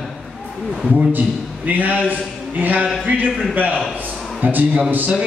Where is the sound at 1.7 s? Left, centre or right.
Right.